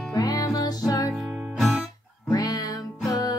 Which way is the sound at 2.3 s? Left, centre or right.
Left.